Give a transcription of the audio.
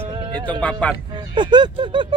Hitung papat.